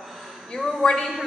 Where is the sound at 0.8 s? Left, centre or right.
Centre.